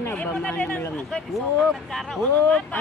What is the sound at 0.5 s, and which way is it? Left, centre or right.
Speech, left.